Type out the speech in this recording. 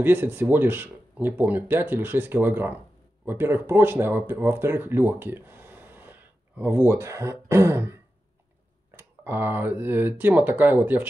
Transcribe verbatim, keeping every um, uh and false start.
Весит всего лишь, не помню, пять или шесть килограмм. Во-первых, прочный, а во-вторых, легкий. Вот. А э, тема такая вот, я вчера